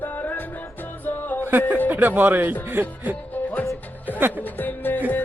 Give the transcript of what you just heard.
এটা মরে।